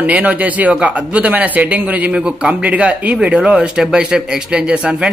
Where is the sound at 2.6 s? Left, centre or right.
Right.